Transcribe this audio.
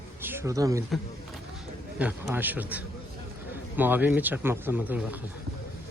Şurada mıydı? Yok, ha şurada. Mavi mi çakmaklı mı? Dur bakalım.